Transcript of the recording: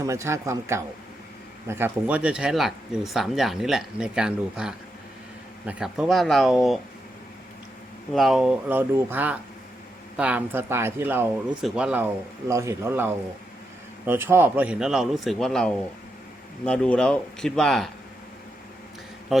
รรมชาติความเก่า นะครับ ผมก็จะใช้หลักอยู่ 3 อย่างนี้แหละในการดูพระ นะครับ เพราะว่าเรา ดูพระ ตามสไตล์ที่เรารู้สึกว่าเราเห็นแล้วเราชอบเราเห็นแล้วเรารู้สึกว่าเราดูแล้วคิดว่า เรา